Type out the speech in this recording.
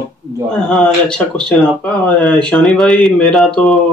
हाँ, अच्छा क्वेश्चन है आपका शानी भाई। मेरा तो।